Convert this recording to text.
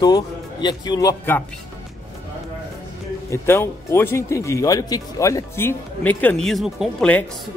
E aqui o lockup. Então, hoje eu entendi. Olha que mecanismo complexo.